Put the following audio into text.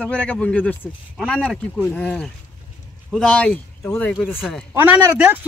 একে ভঙ্গি ধরছে। অনানারা কি কইল? হ্যাঁ, হুদাই তো হুদাই কইতেছে। অনানারা দেখ।